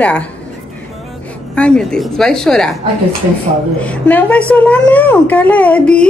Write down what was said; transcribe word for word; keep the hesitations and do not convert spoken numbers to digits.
Ai, meu Deus, vai chorar. Ai, que descansado. Não vai chorar não, Caleb.